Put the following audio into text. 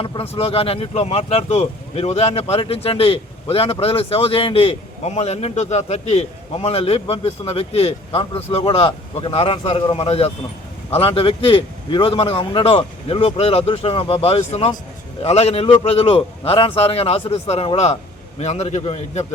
కాన్ఫరెన్స్లో కానీ అన్నింటిలో మాట్లాడుతూ మీరు ఉదయాన్నే పర్యటించండి, ఉదయాన్నే ప్రజలకు సేవ చేయండి, మమ్మల్ని ఎన్నింటో తట్టి మమ్మల్ని లేపి పంపిస్తున్న వ్యక్తి కాన్ఫరెన్స్లో కూడా ఒక నారాయణ సార్ గారు మనవి చేస్తున్నాం. అలాంటి వ్యక్తి ఈరోజు మనం ఉండడం నెల్లూరు ప్రజలు అదృష్టంగా భావిస్తున్నాం. అలాగే నెల్లూరు ప్రజలు నారాయణ సార్ గారిని ఆశీర్వదిస్తారని కూడా మీ అందరికీ విజ్ఞప్తి.